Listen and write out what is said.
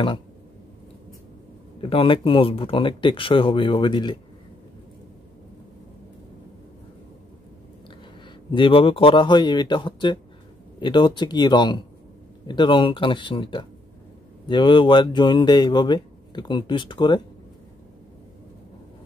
না। এটা অনেক মজবুত, অনেক টেকসই হবে এভাবে দিলে। যেভাবে করা হয়, এটা হচ্ছে কি রং, এটা রং কানেকশন। এটা যেভাবে ওয়্যার জয়েন দেয় এভাবে এরকম টুইস্ট করে।